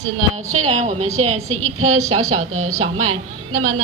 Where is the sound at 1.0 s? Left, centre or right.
Right.